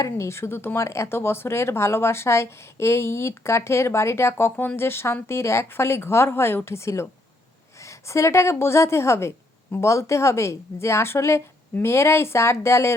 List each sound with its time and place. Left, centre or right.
0.0 s a woman's voice: left